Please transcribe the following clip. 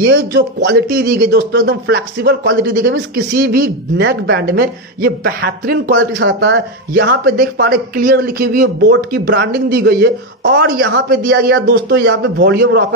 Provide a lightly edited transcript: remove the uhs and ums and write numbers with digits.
ये जो क्वालिटी दी गई दोस्तों एकदम फ्लेक्सिबल क्वालिटी दी गई, मीन्स किसी भी नेक बैंड में ये बेहतरीन क्वालिटी के साथ आता है। यहाँ पे देख पा रहे क्लियर लिखी हुई है, बोट की ब्रांडिंग दी गई है और यहाँ पे दिया गया दोस्तों यहाँ पे वॉल्यूम रॉकर।